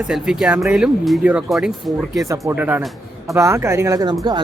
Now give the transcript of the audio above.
Selfie ക്യാമറയിലും video recording 4K supported ആണ്. അപ്പോൾ ആ കാര്യങ്ങളൊക്കെ നമുക്ക്.